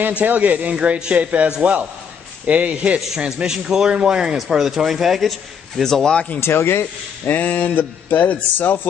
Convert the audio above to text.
And tailgate in great shape as well. A hitch, transmission cooler, and wiring as part of the towing package. It is a locking tailgate, and the bed itself